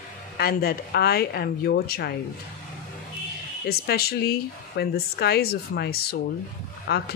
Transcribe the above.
and that I am your child, especially when the skies of my soul are